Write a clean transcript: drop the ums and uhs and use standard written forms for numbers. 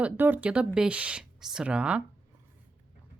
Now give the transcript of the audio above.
4 ya da 5 sıra.